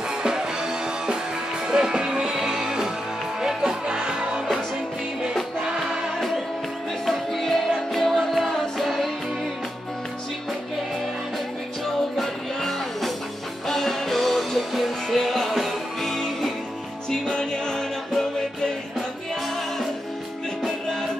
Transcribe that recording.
Reprimir el costado más sentimental de esa fiera que guardas ahí. Si te queda en el pecho un barrial, a la noche quién se va a dormir. Si mañana prometes cambiar, desterrar.